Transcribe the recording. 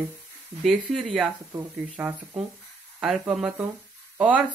देशी रियासतों के शासकों, अल्पमतों और।